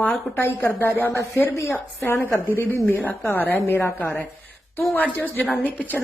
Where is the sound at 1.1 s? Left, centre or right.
Left.